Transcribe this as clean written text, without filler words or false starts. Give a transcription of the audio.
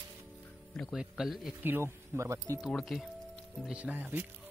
मेरे को कल 1 किलो बरबट्टी तोड़ के बेचना है अभी।